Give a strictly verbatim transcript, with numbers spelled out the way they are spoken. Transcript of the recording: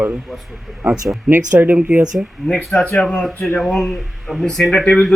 Wash করতে পারবেন। আচ্ছা, নেক্সট আইটেম কি আছে? নেক্সট আছে আপনার হচ্ছে যেমন আপনি সেন্টার টেবিল।